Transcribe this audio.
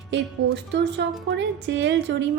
এই পোস্তর চক্করে জেল জরিমানা।